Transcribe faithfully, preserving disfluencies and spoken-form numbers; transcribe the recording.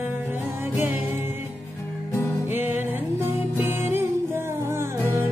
அழகே, ஏன் என்னை பிரிந்தாய்?